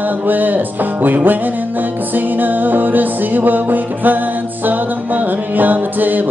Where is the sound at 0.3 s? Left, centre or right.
Right.